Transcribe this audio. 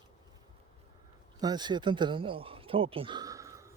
Nej, sätt inte den där tarpen.